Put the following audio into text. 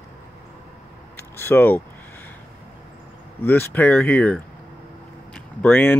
So this pair here, brand